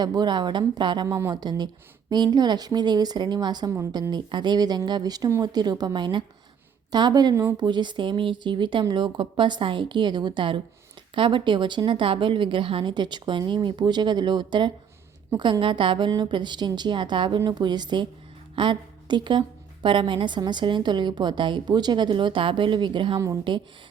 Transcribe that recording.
డబ్బు రావడం ప్రారంభమవుతుంది. మీ ఇంట్లో లక్ష్మీదేవి శ్రీనివాసం ఉంటుంది. అదేవిధంగా విష్ణుమూర్తి రూపమైన తాబేలును పూజిస్తే మీ జీవితంలో గొప్ప స్థాయికి ఎదుగుతారు. కాబట్టి ఒక చిన్న తాబేలు విగ్రహాన్ని తెచ్చుకొని మీ పూజ గదిలో ఉత్తర ముఖంగా తాబేలును ప్రతిష్ఠించి ఆ తాబేలును పూజిస్తే ఆర్థిక పరమైన సమస్యలను తొలగిపోతాయి. పూజ గదిలో తాబేలు విగ్రహం ఉంటే.